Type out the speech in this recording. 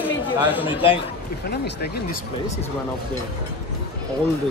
If I'm not mistaken, this place is one of the oldest.